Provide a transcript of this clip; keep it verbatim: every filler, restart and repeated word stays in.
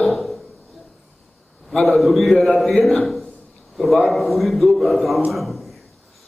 बात अधूरी रह जाती है ना, तो बात पूरी दो गाथाओं में होती है।